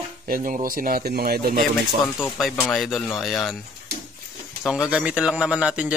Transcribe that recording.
Ayan yung Rusi natin mga idol, TMX 125 mga idol, no. Ayan. So ang gagamitin lang naman natin dyan.